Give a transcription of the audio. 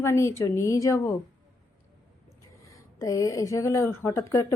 বানিয়েছো, নিয়ে যাব। তাই এসে গেলে হঠাৎ করে একটা।